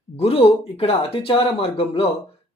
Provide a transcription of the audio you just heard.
గురు ఇక్కడ అతిచార మార్గంలో.